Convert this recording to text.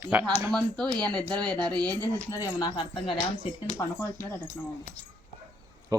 ఈ హనుమంతు ఈయన ఇద్దరు పోయినారు. ఏం చేసి వచ్చినారు ఏమో నాకు అర్థం కాలేదు. ఏమన్నా చెట్టు కింద పండుకొని వచ్చినారు అట్లా.